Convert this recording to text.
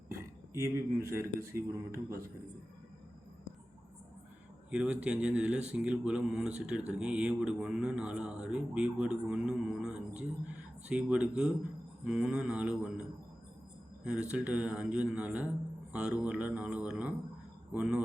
ABP miss ஆகிருக்கு, C board மட்டும் pass ஆகிருக்கு. 25ஆம் தேதியில் சிங்கிள் போல் 3 செட் எடுத்திருக்கேன். ஏ போர்டுக்கு 1 4 6, பி போர்டுக்கு 1 3 5, சி போர்டுக்கு 3 4 1. ரிசல்ட்டு 5 வந்தனால 6 வரலாம், 4 வரலாம், 1.